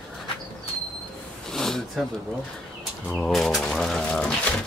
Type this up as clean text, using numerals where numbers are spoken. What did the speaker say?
This is a template, bro. Oh, wow.